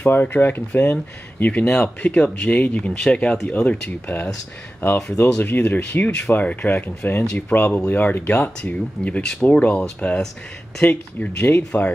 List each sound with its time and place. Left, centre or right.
0.0 s speech: left
5.4 s speech: left